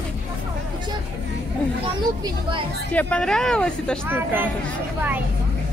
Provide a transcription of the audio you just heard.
Тебе понравилась эта штука?